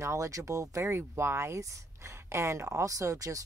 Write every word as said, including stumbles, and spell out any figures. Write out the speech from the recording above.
Knowledgeable, very wise, and also just